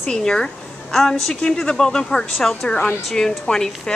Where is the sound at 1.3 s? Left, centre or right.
Centre.